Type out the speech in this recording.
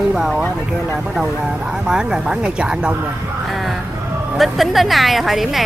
Vào này kia là bắt đầu là đã bán rồi, bán ngay chợ An Đông rồi. À, tính tới nay là thời điểm này.